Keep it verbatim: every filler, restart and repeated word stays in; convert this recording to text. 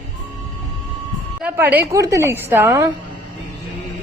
అలా పడేయకూడదు నెక్స్ట్.